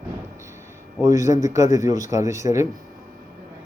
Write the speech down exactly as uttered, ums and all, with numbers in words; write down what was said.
O yüzden dikkat ediyoruz kardeşlerim.